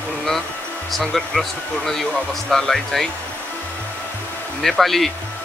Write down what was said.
पूर्ण सङ्कटग्रस्तपूर्ण यो अवस्थालाई चाहिँ नेपाली।